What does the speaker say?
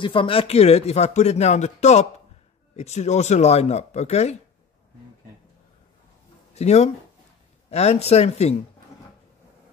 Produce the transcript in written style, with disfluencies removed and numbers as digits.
If I'm accurate, if I put it now on the top, it should also line up, okay? Okay. Sien jy hom? And same thing.